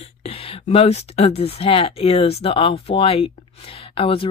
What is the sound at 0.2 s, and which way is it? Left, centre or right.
Speech, left.